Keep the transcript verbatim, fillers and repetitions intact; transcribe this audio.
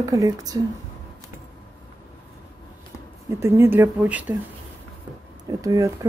Коллекция. Это не для почты. Эту я открываю.